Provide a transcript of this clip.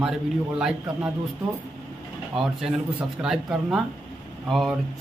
हमारे वीडियो को लाइक करना दोस्तों, और चैनल को सब्सक्राइब करना, और।